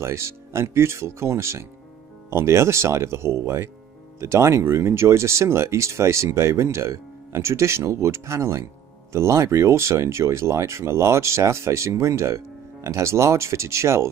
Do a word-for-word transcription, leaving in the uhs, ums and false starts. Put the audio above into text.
Place and beautiful cornicing. On the other side of the hallway, the dining room enjoys a similar east-facing bay window and traditional wood panelling. The library also enjoys light from a large south-facing window and has large fitted shelves.